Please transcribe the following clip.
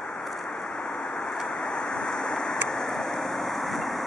(no speech)